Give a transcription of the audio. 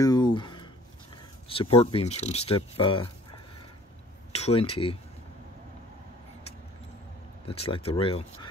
Two support beams from step 20. That's like the rail.